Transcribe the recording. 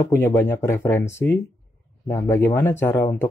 Punya banyak referensi. Nah, bagaimana cara untuk